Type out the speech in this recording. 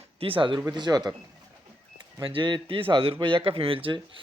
30,000 रुपये तिचे होतात. म्हणजे 30,000 रुपये एका फिमेलचे.